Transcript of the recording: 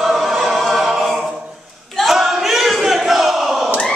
The Musical!